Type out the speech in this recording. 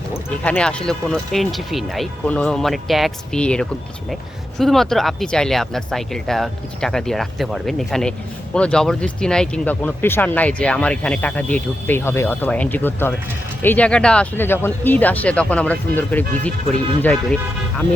এখানে আসলে কোনো এন্ট্রি ফি নাই, কোনো মানে ট্যাক্স ফি এরকম কিছু নাই। শুধুমাত্র আপনি চাইলে আপনার সাইকেলটা কিছু টাকা দিয়ে রাখতে পারবেন। এখানে কোনো জবরদস্তি নাই কিংবা কোনো প্রেশার নাই যে আমার এখানে টাকা দিয়ে ঢুকতেই হবে অথবা এন্ট্রি করতে হবে। এই জায়গাটা আসলে যখন ঈদ আসে তখন আমরা সুন্দর করে ভিজিট করি, এনজয় করি। আমি।